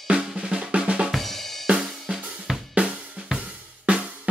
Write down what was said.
(no speech)